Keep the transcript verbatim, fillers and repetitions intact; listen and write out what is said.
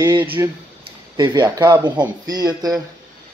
Rede, T V a cabo, home theater.